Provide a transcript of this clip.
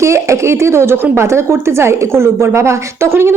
এতে তো যখন বাজার করতে যায় একলব্যর বাবা, তখন কিন্তু।